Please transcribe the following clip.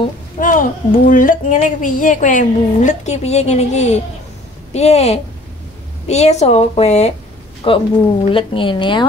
Oh, bulet ngene ki piye kowe? Bulet ki piye ngene iki? Piye? Piye so kowe? Kok bulet ngene?